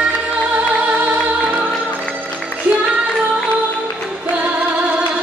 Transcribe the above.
Caro papà.